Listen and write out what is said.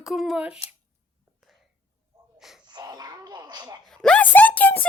Uykum var. Selam gençler. Lan sen kimsin?